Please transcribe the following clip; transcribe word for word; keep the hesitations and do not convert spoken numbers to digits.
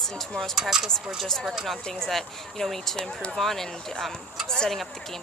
In tomorrow's practice, we're just working on things that you know we need to improve on and um, setting up the game.